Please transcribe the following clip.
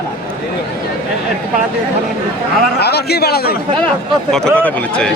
আবার কি বাড়া? কত কত বলেছে?